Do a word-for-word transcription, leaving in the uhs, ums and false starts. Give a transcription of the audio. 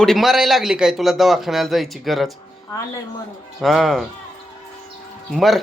एवढी मरायला लागली काय तुला दवाखान्याला जायची गरज? आलंय मरण. हा, मर.